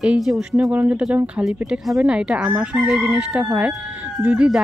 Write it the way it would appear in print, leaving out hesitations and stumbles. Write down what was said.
এই যে উষ্ণ গরম জলটা যখন খালি পেটে খাবে না, এটা আমার সঙ্গে এই জিনিসটা হয়, যদি।